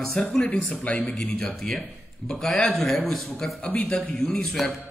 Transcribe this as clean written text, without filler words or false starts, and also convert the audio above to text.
Circulating supply में गिनी जाती है। बकाया जो है वो इस वक्त अभी तक यूनिस्वैप।